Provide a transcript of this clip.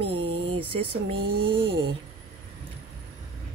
มี sesame.